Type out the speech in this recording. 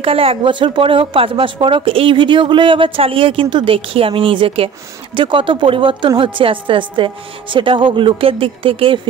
কালে 1 বছর পরে হোক, 5 মাস পরে হোক, এই ভিডিওগুলোই আবার চালিয়ে কিন্তু দেখি আমি নিজেকে, যে কত পরিবর্তন হচ্ছে আস্তে আস্তে, সেটা হোক লুকের দিক থেকে।